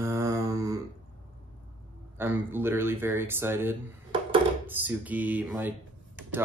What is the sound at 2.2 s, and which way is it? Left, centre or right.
Speech, centre.